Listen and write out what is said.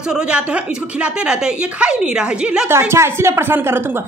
रोज आते हैं, इसको खिलाते रहते हैं, ये खा ही नहीं रहा है जी। तो अच्छा, इसलिए परेशान कर रहा हूँ तुमको।